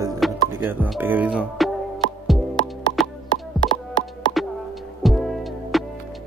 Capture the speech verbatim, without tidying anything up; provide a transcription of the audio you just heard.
Tá ligado? Pega a visão.